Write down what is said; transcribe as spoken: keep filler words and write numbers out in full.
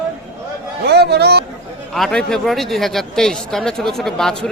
আটই ফেব্রুয়ারি দুই হাজার তেইশ। তো আমরা ছোটো ছোটো বাছুর।